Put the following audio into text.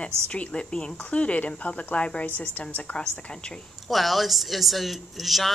That Streetlit be included in public library systems across the country? Well, it's a genre.